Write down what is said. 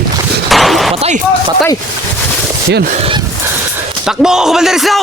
Patay! Patay! Yun. Takbo, Commander Snow!